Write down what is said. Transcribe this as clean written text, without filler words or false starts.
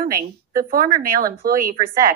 Grooming the former male employee for sex.